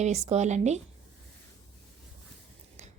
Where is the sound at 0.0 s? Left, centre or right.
Right.